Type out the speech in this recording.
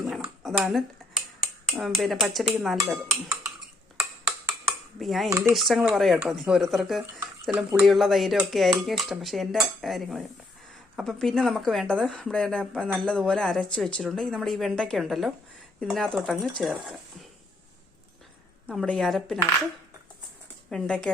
വേണം. അതാണ് പിന്നെ പച്ചടിക്ക് നല്ലത്. ഞാൻ എന്റെ ഇഷ്ടങ്ങൾ പറയാം കേട്ടോ. ഓരോരുത്തർക്ക് ചില പുളിയുള്ള തൈരൊക്കെ ആയിരിക്കും ഇഷ്ടം, പക്ഷേ എന്റെ കാര്യങ്ങൾ. അപ്പം പിന്നെ നമുക്ക് വേണ്ടത് നമ്മുടെ നല്ലതുപോലെ അരച്ച് വെച്ചിട്ടുണ്ട്. ഈ നമ്മുടെ ഈ വെണ്ടയ്ക്ക ഉണ്ടല്ലോ, ഇതിനകത്തോട്ടങ്ങ് ചേർക്കുക. നമ്മുടെ ഈ അരപ്പിനകത്ത് വെണ്ടയ്ക്ക.